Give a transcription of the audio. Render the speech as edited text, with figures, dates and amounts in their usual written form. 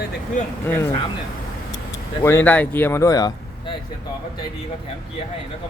ได้แต่เครื่องแขนสามเนี่ย วันนี้ได้เกียร์มาด้วยเหรอ ใช่เสียต่อเขาใจดีเขาแถมเกียร์ให้แล้วก็